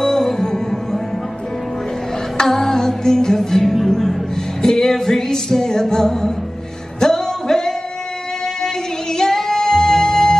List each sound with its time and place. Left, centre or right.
0.0 s music: centre
2.4 s music: centre